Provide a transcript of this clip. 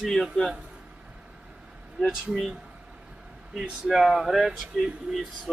Сіяти ячмінь після гречки і.